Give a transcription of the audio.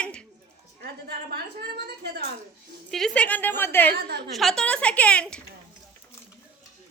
আচ্ছা, তারা 12 সেকেন্ডের মধ্যে খেতে হবে। 30 সেকেন্ডের মধ্যে, 17 সেকেন্ড।